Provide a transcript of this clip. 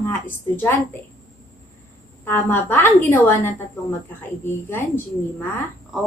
Mga estudyante, tama ba ang ginawa ng tatlong magkakaibigan, Jemima?